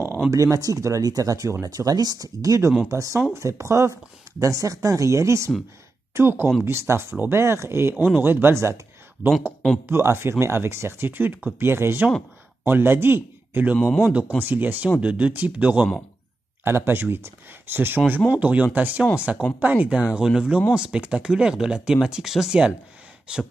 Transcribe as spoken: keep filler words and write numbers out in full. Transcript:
Emblématique de la littérature naturaliste, Guy de Maupassant fait preuve d'un certain réalisme, tout comme Gustave Flaubert et Honoré de Balzac. Donc on peut affirmer avec certitude que Pierre et Jean, on l'a dit, est le moment de conciliation de deux types de romans. À la page huit. Ce changement d'orientation s'accompagne d'un renouvellement spectaculaire de la thématique sociale. Ce